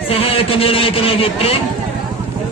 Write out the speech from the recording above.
ಸಹಾಯಕ ನಿರ್ಣಾಯಕರಾಗಿ ಪ್ರೇಮ್.